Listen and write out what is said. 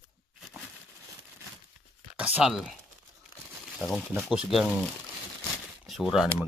Kasal. Akong kinakusgang sura ni.